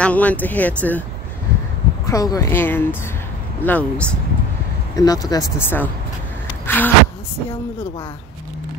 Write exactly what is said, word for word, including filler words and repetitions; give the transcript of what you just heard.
I wanted to head to Kroger and Lowe's in North Augusta, so I'll see y'all in a little while.